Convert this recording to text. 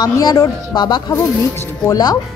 আমি আর ওর বাবা খাবো মিক্সড পোলাও।